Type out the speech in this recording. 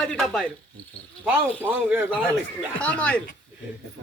10 డబ్బాయిలు. పాము పాము. Palm oil.